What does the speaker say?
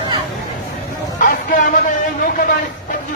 আজকে আমাদের এই নৌকা বাইচ।